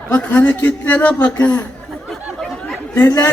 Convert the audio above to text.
Bak hareketlere bak ha. Neler.